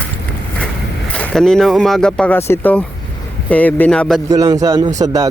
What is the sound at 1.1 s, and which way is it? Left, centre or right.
Speech, centre.